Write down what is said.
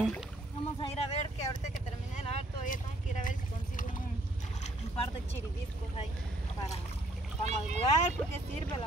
Vamos a ir a ver que ahorita que termine de lavar todavía tengo que ir a ver si consigo un par de chiribiscos ahí para madrugar, porque sirve la